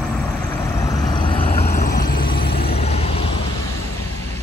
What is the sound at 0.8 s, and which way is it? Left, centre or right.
Vehicle, centre.